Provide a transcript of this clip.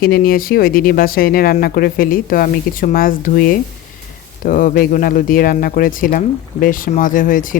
কিনে নিয়ে আসি, ওই দিনই বাসায় এনে রান্না করে ফেলি। তো আমি কিছু মাছ ধুয়ে তো বেগুন আলু দিয়ে রান্না করেছিলাম, বেশ মজা হয়েছিল।